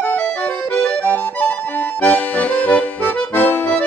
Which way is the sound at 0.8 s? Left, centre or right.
Centre.